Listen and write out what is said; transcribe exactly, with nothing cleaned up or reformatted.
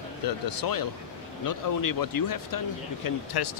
the, the soil. Not only what you have done, you can test.